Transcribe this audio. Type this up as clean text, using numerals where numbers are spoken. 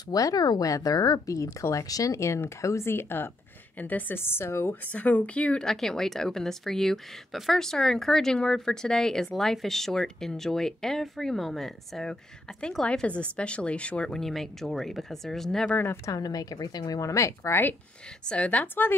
Sweater Weather bead collection in Cozy Up. And this is so, so cute. I can't wait to open this for you. But first, our encouraging word for today is life is short. Enjoy every moment. So I think life is especially short when you make jewelry because there's never enough time to make everything we want to make, right? So that's why